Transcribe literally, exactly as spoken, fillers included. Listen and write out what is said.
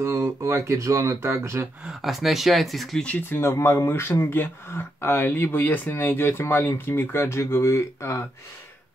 Лаки Джона также оснащается исключительно в мормышинге, либо если найдете маленький микроджиговый.